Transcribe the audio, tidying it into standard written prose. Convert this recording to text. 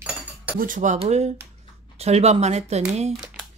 유부초밥을 절반만 했더니.